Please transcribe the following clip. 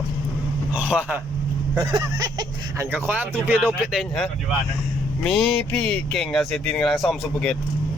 เพราะว่า อันก็ความทูเปียโดเปียเดงฮะ คนอยู่บ้านนะ มีพี่เก่งกับเซตินกำลังซ่อมซุปเปอร์เกต